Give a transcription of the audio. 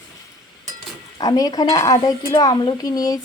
আমি এখানে আধা কিলো আমলকি নিয়েছি।